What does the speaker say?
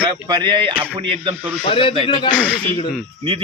पर्याय आपण एकदम करू शकत नाही. निधी.